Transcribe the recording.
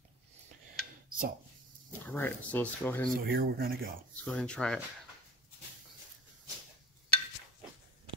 So, All right, so let's go ahead and here we're going to go. Let's go ahead and try it.